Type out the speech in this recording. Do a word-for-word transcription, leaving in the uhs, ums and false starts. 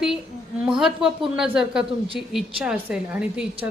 ती महत्त्वपूर्ण जर का तुमची इच्छा असेल आणि ती इच्छा.